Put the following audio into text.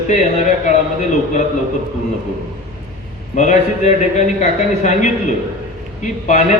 ते येणाऱ्या काळामध्ये लवकरात लवकर पूर्ण करू. मगाशीच या ठिकाणी काकांनी सांगितलं की पाण्या.